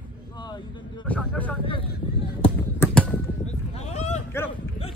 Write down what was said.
Oh, you didn't do it. Shot, no shot. Get him.